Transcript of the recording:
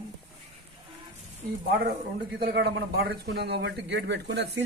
ఈ బార్డర్ రెండు గీతల కాడ మనం బార్డర్ ఇచ్చుకున్నాం కాబట్టి గేట్ పెట్టుకుని అది సీల్.